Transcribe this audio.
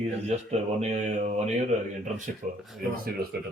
Just one year internship in civil hospital.